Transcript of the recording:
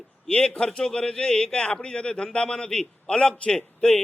એ ખર્ચો કરે છે, એ કંઈ આપણી સાથે ધંધામાં નથી, અલગ છે. તો.